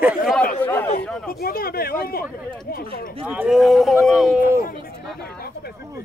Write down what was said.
Gbogbo wọn tó wà bẹ́ẹ̀ wọ́n mọ̀. Wọ́n sọ̀rọ̀.